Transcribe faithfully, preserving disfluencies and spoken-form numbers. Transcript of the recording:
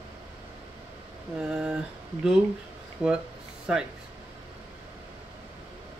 Euh, douze fois seize.